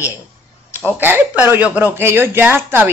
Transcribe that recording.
Bien. ¿Ok? Pero yo creo que ellos ya está bien.